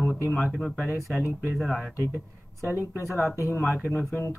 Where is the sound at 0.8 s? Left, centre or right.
Right.